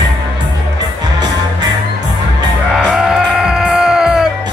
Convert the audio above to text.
(no speech)